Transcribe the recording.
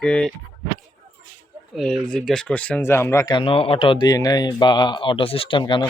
জিজ্ঞেস করছেন যে আমরা কেন অটো দিই নাই বা অটো সিস্টেম কেন।